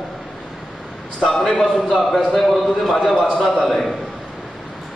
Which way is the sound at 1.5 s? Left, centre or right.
Centre.